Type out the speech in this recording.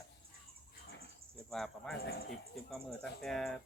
คิดว่าประมาณสัก10กว่ามื้อตั้งแต่